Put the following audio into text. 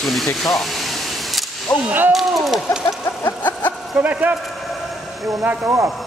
When he takes off. Oh! Oh! Go back up! It will not go up.